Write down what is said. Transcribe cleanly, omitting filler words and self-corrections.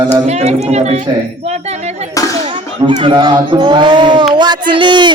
तुमच्याकडून खूप अपेक्षा आहे. दुसरा आतून बाहेर. ओ, वाचली.